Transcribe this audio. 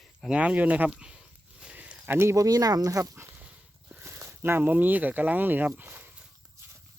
งามอยู่นะครับ อันนี้บ่มีน้ำนะครับ น้ำบ่มีกับกำลังนี่ครับ